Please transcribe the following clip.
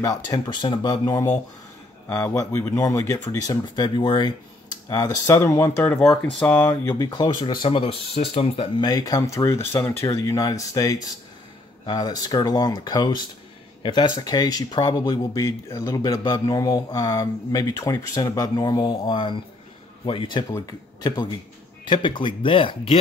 About 10% above normal, what we would normally get for December to February. The southern one-third of Arkansas, you'll be closer to some of those systems that may come through the southern tier of the United States that skirt along the coast. If that's the case, you probably will be a little bit above normal, maybe 20% above normal on what you typically get.